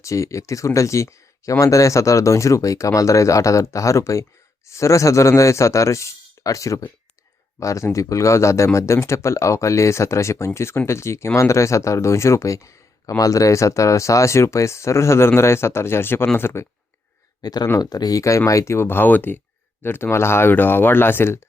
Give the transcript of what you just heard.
31 क्विंटलची किमान दर आहे 7200 रुपये, कमाल दर आहे 8010 रुपये, सर्वसाधारण दर आहे 7800 रुपये. बारासंती पुलगाव जात आहे मध्यम स्टेपल. अवकाली 1725 क्विंटलची किमान दर आहे 7200 रुपये, कमाल दर आहे 7600 रुपये, सर्वसाधारण दर आहे 7450 रुपये. मित्रांनो, तर ही काही माहिती व भाव होते. जर तुम्हाला हा व्हिडिओ आवडला असेल.